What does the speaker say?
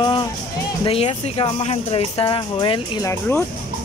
De Jessica vamos a entrevistar a Joel y la Ruth.